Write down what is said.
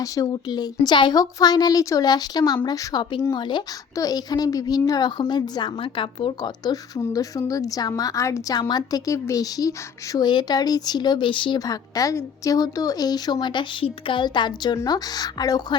আসে উঠলেই। যাই হোক, ফাইনালি চলে আসলাম আমরা শপিং মলে। তো এখানে বিভিন্ন রকমের জামা কাপড়, কত সুন্দর সুন্দর জামা, আর জামার থেকে বেশি সোয়েটারই ছিল বেশিরভাগটা, যেহেতু এই সময়টা শীতকাল তার জন্য। আর ওখানে।